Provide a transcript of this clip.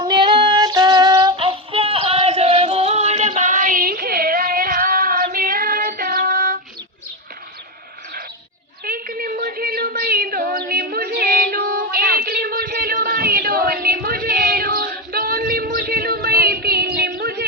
मिळत. असं आजोळ गोड बाई खेळायला मिळत. एक लिंबू झेलू बाई, दोन लिंबू झेलू, एक लिंबू झेलू बाई, दोन लिंबू झेलू, दोन लिंबू झेलू बाई, तीन लिंबू.